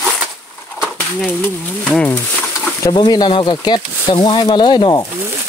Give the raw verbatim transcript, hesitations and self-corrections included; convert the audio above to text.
ไงลุง อืมแต่บ่มีนั่นเฮาก็แก๊สจังหัวให้มาเลยเนาะ